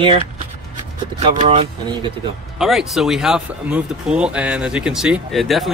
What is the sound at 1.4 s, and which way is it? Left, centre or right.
Speech, right.